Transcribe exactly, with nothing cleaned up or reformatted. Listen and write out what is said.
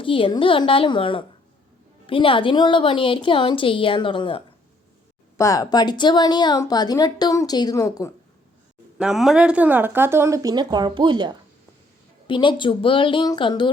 എന്ത് കണ്ടാലും വേണം. പിന്നെ അതിനുള്ള പണിയായിരിക്കും അവൻ ചെയ്യാൻ തുടങ്ങുക. പ പഠിച്ച പണി അവൻ പതിനെട്ടും ചെയ്തു നോക്കും. നമ്മുടെ അടുത്ത് നടക്കാത്തത് കൊണ്ട് പിന്നെ കുഴപ്പമില്ല. പിന്നെ ജുബകളുടെയും കന്തൂർ.